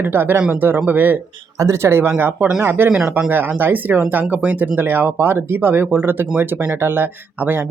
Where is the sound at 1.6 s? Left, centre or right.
Right.